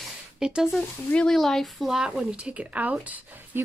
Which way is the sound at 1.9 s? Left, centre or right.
Centre.